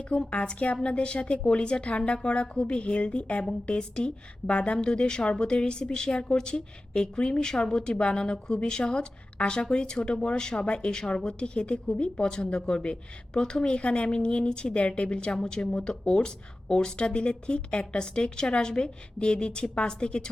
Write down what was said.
আলাইকুম। আজকে আপনাদের সাথে কলিজা ঠান্ডা করা খুবই হেলদি এবং টেস্টি বাদাম দুধের শরবতের রেসিপি শেয়ার করছি। এই ক্রিমি শরবতটি বানানো খুবই সহজ। আশা করি ছোট বড় সবাই এই শরবতটি খেতে খুবই পছন্দ করবে। প্রথমে এখানে আমি নিয়ে নিচ্ছি 1.5 টেবিল চামচের মতো ওটস। ওটসটা দিলে ঠিক একটা টেক্সচার আসবে। দিয়ে দিচ্ছি 5 থেকে